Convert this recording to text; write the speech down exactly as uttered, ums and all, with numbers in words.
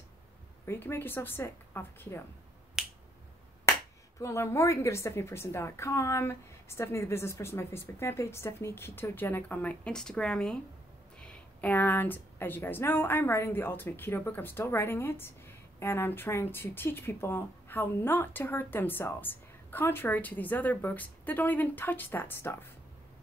Or you can make yourself sick off of keto. If you want to learn more, you can go to Stephanie Person dot com, Stephanie the Business Person, my Facebook fan page, Stephanie Ketogenic on my Instagram. And as you guys know, I'm writing the Ultimate Keto Book. I'm still writing it. And I'm trying to teach people how not to hurt themselves, contrary to these other books that don't even touch that stuff.